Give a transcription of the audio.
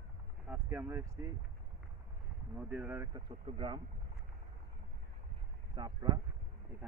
আজকে আমরা এসেছি নদীর একটা ছোট্ট গ্রাম চাপড়া। এখানে।